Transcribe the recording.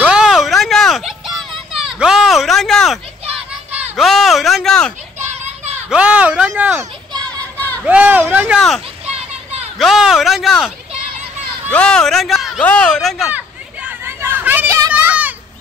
Gauranga Gauranga Gauranga Gauranga Gauranga Gauranga Gauranga Gauranga.